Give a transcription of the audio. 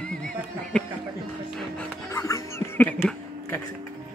Пока, пока, потом поснимаю. Как.